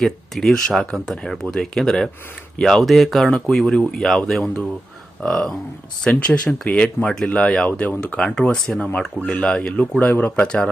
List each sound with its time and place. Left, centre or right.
0.0 s speech: centre
7.7 s speech: left
10.4 s speech: centre